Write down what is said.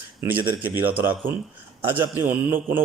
নিজেদেরকে বিরত রাখুন। আজ আপনি অন্য কোনো